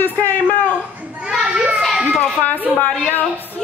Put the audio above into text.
Just came out. No, you said you going to find somebody else?